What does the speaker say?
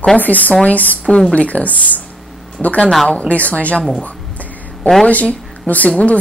Confissões Públicas, do canal Lições de Amor. Hoje, no segundo